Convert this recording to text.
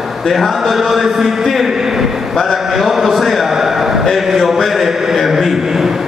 Dejando yo de existir para que otro sea el que opere en mí.